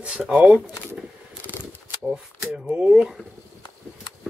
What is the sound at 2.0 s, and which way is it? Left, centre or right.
Speech, centre.